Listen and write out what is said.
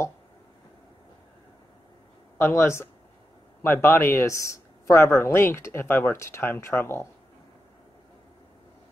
Unless my body is forever linked if I were to time travel.